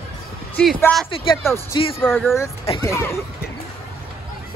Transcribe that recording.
She's fast to get those cheeseburgers.